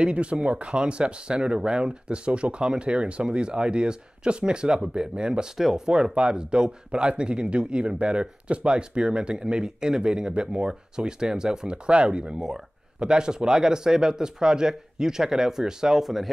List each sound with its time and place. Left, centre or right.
0.0 s speech: right